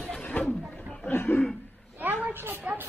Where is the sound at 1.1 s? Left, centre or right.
Left.